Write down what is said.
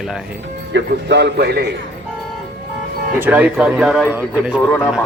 आहे. ये कुछ साल पहले तीसरा ही साल जा रहा है जिसे कोरोना। गणेश भक्तांना.